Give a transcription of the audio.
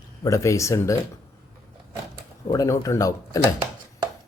ഇവിടെ ഫേസ് ഉണ്ട്, ഇവിടെ ന്യൂട്രൽ ഉണ്ടാവും അല്ലേ?